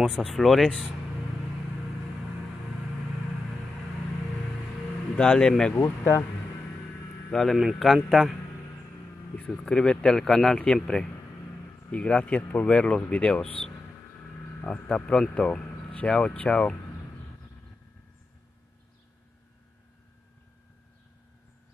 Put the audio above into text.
Hermosas flores. Dale me gusta, dale me encanta y suscríbete al canal siempre. Y gracias por ver los videos. Hasta pronto. Chao, chao.